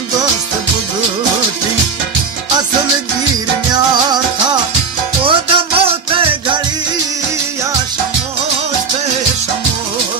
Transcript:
دوست بگٹی اصل گیر نیارتا، او دا موت گھڑی یا شموشتے شموشتا۔